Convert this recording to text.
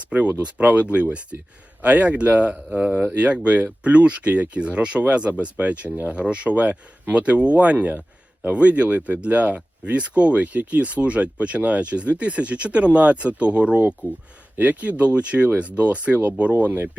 З приводу справедливості. А як для якби плюшки якісь, грошове забезпечення, грошове мотивування виділити для військових, які служать, починаючи з 2014 року, які долучились до сил оборони.